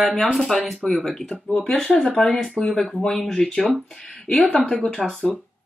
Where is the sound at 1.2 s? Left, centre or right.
Left.